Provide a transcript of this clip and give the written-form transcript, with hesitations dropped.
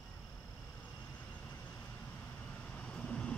(no speech)